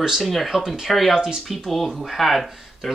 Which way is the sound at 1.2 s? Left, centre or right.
Right.